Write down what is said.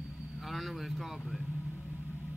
I don't know what it's called, but.